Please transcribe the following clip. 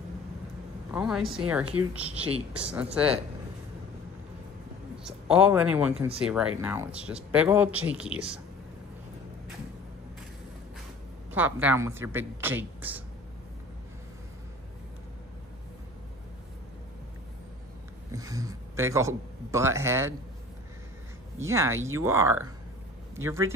All I see are huge cheeks. That's it. It's all anyone can see right now. It's just big old cheekies. Plop down with your big cheeks. Big old butt head. Yeah, you are. You're ridiculous.